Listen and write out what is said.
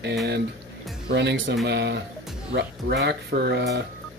And running some rock for